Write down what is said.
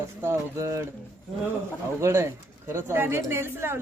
रस्ता अवघड अवघड आहे, खरंच अवघड आहे. नेल्स.